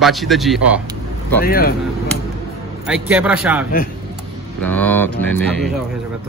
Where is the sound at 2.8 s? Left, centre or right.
Centre.